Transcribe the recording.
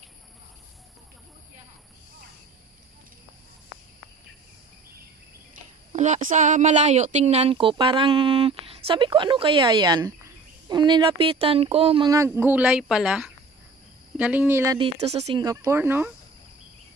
Sa malayo, tingnan ko, parang sabi ko, ano kaya yan? Yung nilapitan ko, mga gulay pala. Galing nila dito sa Singapore, no?